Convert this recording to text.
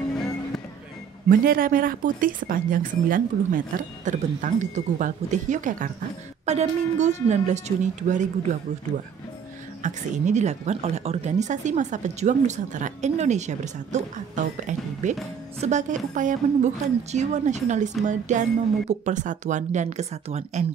Bendera merah putih sepanjang 90 meter terbentang di Tugu Pal Putih Yogyakarta pada Minggu 19 Juni 2022. Aksi ini dilakukan oleh Organisasi Massa Pejuang Nusantara Indonesia Bersatu atau PNIB sebagai upaya menumbuhkan jiwa nasionalisme dan memupuk persatuan dan kesatuan.